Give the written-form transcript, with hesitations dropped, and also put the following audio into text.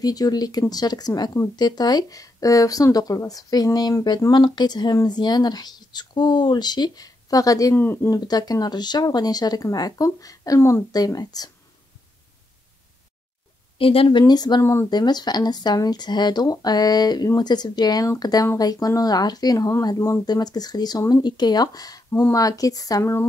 الفيديو اللي كنت شاركت معكم ال détail في صندوق الوصف. هنا من بعد ما نقيتها مزيان رحيت كلشي، فغادي نبدا كنرجع وغادي نشارك معكم المنظمات. إذا بالنسبة للمنظمات فأنا استعملت هادو، المتتبعين القدام غيكونوا عارفينهم. هاد المنظمات كنت خديتهم من ايكيا، هما كيتستعملوا.